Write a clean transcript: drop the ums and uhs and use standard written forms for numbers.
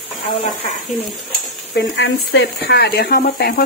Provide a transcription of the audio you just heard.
เอาละค่ะ ทีนี้เป็นอันเสร็จค่ะ เดี๋ยวเรามาแต่ง